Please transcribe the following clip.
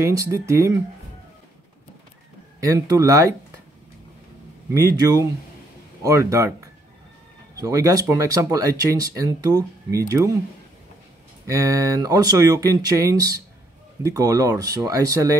Change the theme into light, medium, or dark. So okay guys, for my example, I change into medium, and also you can change the color. So I select.